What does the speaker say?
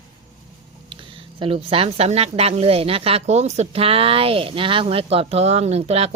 สรุปสามสำนักดังเลยนะคะ โค้งสุดท้ายนะคะหวยกรอบทอง1 ตุลาคม